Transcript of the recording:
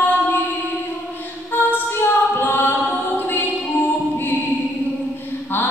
A z jablanok vykúpil.